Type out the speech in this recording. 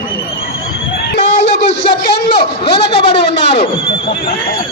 4 సెకండ్లు వెనకబడి ఉన్నారు.